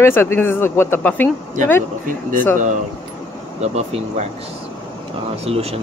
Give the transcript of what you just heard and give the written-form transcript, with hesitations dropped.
I think this is like what the buffing of it? The buffing. There's the buffing wax solution.